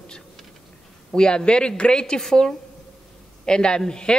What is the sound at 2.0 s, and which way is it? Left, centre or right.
Speech, centre.